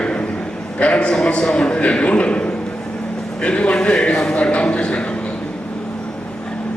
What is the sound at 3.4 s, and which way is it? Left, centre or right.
A man's voice, left.